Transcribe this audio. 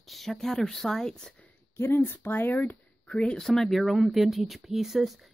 Check out her sites, get inspired, create some of your own vintage pieces.